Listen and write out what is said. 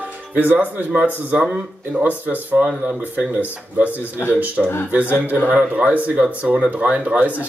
Wir saßen nicht mal zusammen in Ostwestfalen in einem Gefängnis. Da ist dieses Lied entstanden. Wir sind in einer 30er-Zone 33.